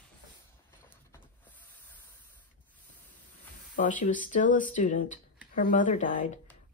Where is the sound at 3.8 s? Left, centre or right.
Left.